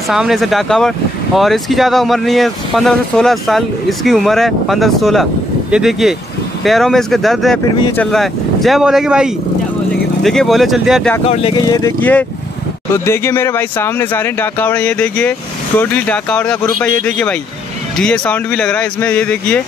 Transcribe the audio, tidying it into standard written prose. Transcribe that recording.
सामने से डाक कावड़, और इसकी ज़्यादा उम्र नहीं है, 15 से 16 साल इसकी उम्र है, 15-16। ये देखिए पैरों में इसके दर्द है फिर भी ये चल रहा है। जय बोलेगी भाई, देखिए बोले चल दिया डाक कावड़ लेके। ये देखिए, तो देखिए मेरे भाई सामने सारे डाक कावड़ हैं। ये देखिए टोटली डाक कावड़ का ग्रुप है। ये देखिए भाई डीजे साउंड भी लग रहा है इसमें, ये देखिए।